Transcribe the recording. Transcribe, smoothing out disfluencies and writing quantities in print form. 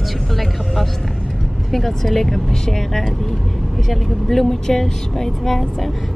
Super lekkere pasta. Dat vind ik altijd zo leuk aan Peschiera. Die gezellige bloemetjes bij het water.